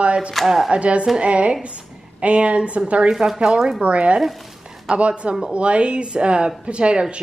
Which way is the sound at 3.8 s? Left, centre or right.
Right.